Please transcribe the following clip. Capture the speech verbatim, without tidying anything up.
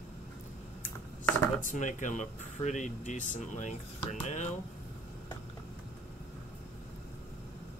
So let's make them a pretty decent length for now.